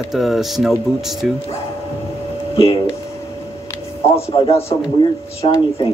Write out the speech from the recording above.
The snow boots too? Yeah. Also, I got some weird shiny thing.